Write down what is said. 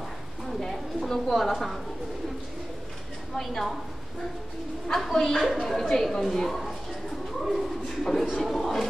なんで？このコアラさん。もういいの？あっこいい？めっちゃいい感じ。食べやすい。